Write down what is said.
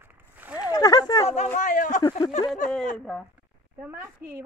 Eita, maior. Que beleza. Estamos aqui.